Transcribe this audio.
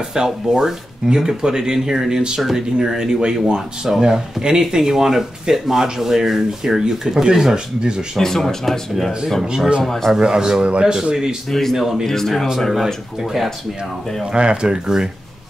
Felt board. You could put it in here and insert it in here any way you want. So anything you want to fit modular in here, you could do. But these are so These so much nicer. Yeah, these are Yeah, so much nicer. real nice. I really like this. Especially these 3 millimeter mats are like the cat's meow. They are. I have to agree.